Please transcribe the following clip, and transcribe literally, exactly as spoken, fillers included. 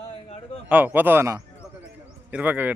పోతుందన్నా ఇరుపక్క.